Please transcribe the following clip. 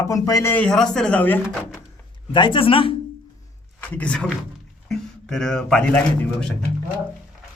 आपण पहिले ह्या रस्त्याला जाऊया. जायचंच ना? ठीक आहे, जाऊया. तर पाली लागली, तुम्ही बघू शकता.